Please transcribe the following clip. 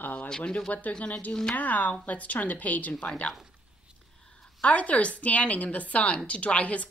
Oh, I wonder what they're going to do now. Let's turn the page and find out. Arthur is standing in the sun to dry his